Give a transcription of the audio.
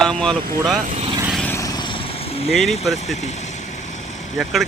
గ్రామాలు కూడా లేని పరిస్థితి. ఎక్కడికి.